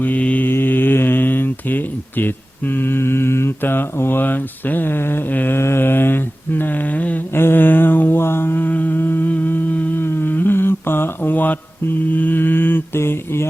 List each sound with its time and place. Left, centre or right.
0.0 s mantra: left
5.5 s a sound: left
7.3 s mantra: left